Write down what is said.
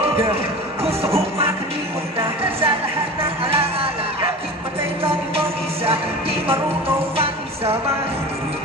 Yeah. Gusto kong makalimot na sa lahat ng alaala. Aking matay lagi mag-isa, di marunong makisama.